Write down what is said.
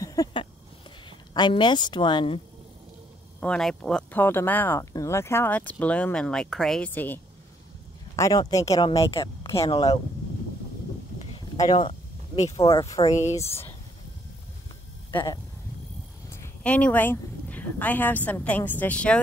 I missed one when I pulled them out. And look how it's blooming like crazy. I don't think it'll make a cantaloupe. I don't, before freeze. But anyway, I have some things to show